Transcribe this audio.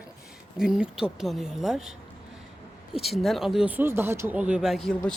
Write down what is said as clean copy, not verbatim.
Günlük toplanıyorlar. İçinden alıyorsunuz. Daha çok oluyor belki yılbaşı.